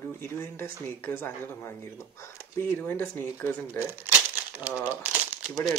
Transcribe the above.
ഒരു 20-ന്റെ സ്നീക്കേഴ്സ് അങ്ങനെ വാങ്ങിയിരുന്നു. അപ്പോൾ ഈ 20-ന്റെ സ്നീക്കേഴ്സിന്റെ ഇവിടെ.